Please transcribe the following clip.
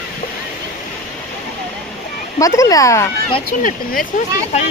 బతుకుందా? వచ్చున్నట్టుంది. చూస్తుంది.